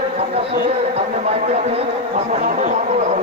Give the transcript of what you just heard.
अपना अपने माइक पे रखें। अपना।